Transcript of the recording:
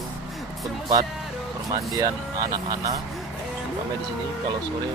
Tempat permandian anak-anak. Ramai di sini kalau sore.